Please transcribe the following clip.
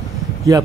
या।